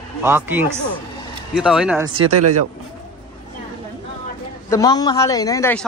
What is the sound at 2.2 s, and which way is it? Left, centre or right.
Speech, right.